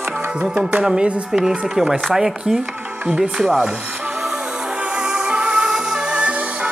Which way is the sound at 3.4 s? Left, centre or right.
Centre.